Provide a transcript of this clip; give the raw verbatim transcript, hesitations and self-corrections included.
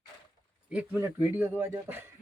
એક minute, video જોવા જતો.